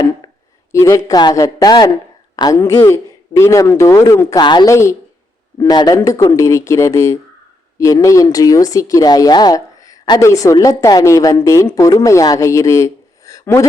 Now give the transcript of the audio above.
இதற்காகத்தான் அங்கு தினம்தோறும் காலை நடந்து கொண்டிருக்கிறது. என்ன என்று யோசிக்கிறாயா? அதை சொல்லத்தானே வந்தேன், பொறுமையாக இரு.